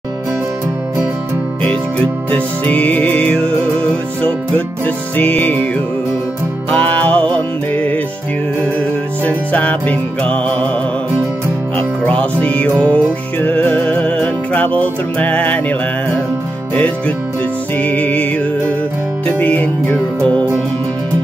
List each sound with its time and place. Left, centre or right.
1.7 s music: centre
6.7 s music: centre
9.2 s music: centre
12.0 s music: centre
17.7 s music: centre
19.2 s music: centre